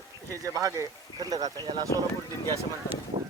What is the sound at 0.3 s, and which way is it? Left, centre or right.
Speech, right.